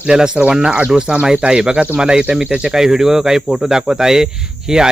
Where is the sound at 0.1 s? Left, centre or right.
Centre.